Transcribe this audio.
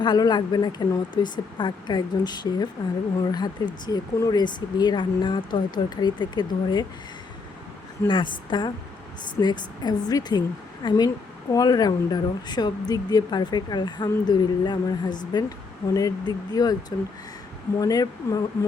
ভালো লাগবে না কেন? তো হচ্ছে পাক্কা একজন শেফ, আর ওর হাতের যে কোনো রেসিপি, রান্না, তরকারি থেকে ধরে নাস্তা, snacks, everything, I mean অলরাউন্ডারও, সব দিক দিয়ে পারফেক্ট আলহামদুলিল্লাহ। আমার হাজব্যান্ড মনের দিক দিয়েও একজন মনের।